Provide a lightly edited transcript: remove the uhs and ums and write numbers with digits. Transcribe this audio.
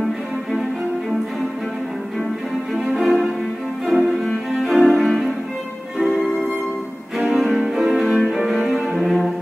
(no speech)